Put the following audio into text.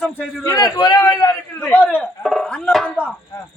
செய்து இதற்கு ஒரே வழிதான் இருக்கிறது. பாரு, அண்ணன் வந்தான்.